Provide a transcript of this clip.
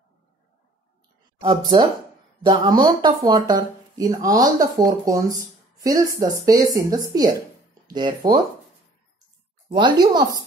Observe the amount of water in all the four cones fills the space in the sphere. Therefore, volume of